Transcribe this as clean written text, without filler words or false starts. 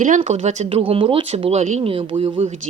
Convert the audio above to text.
Ділянка в 22-му році була лінією бойових дій.